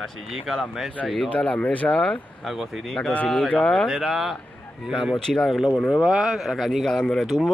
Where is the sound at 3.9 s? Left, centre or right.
Centre.